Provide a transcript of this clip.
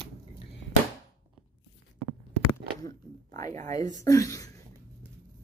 Bye, guys.